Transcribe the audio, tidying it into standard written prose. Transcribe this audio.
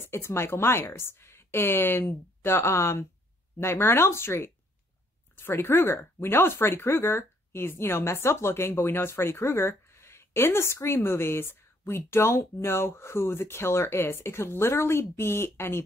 It's Michael Myers. In the Nightmare on Elm Street, it's Freddy Krueger. We know it's Freddy Krueger. He's, you know, messed up looking, but we know it's Freddy Krueger. In the Scream movies, we don't know who the killer is. It could literally be anybody.